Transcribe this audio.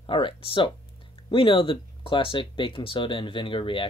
Alright, so we know the classic baking soda and vinegar reaction.